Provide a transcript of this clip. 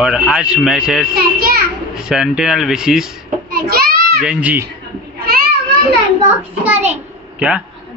और आज मैच है सेंटिनल वर्सेस जेंजी। क्या?